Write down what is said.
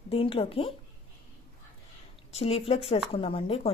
దీంట్లోకి chilli flakes వేసుకుందామండి.